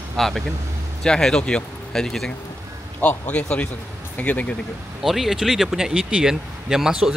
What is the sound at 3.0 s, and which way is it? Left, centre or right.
Speech, left.